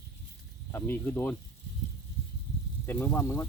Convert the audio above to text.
ถ้ามีคือโดน แต่เหมือนว่า